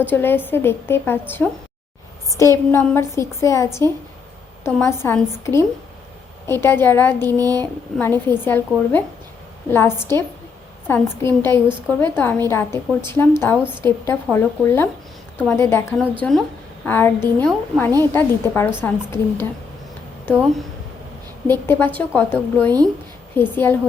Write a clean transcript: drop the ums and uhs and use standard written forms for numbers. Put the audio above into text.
চলে এসছে, দেখতেই পাচ্ছ। স্টেপ নাম্বার 6-এ আছে তোমার সানস্ক্রিন। এটা যারা দিনে মানে ফেসিয়াল করবে, লাস্ট স্টেপ সানস্ক্রিনটা ইউজ করবে। তো আমি রাতে করছিলাম, তাও স্টেপটা ফলো করলাম তোমাদের দেখানোর জন্য। আর দিনেও মানে এটা দিতে পারো সানস্ক্রিনটা। তো দেখতে পাচ্ছ কত গ্লোয়িং ফেসিয়াল।